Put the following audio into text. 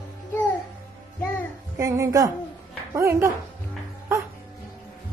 Kain ka. Kain ka. Ha?